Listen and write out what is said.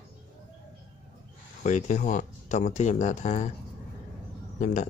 回电话តមកទៀតខ្ញុំដាក់ថាខ្ញុំដាក់។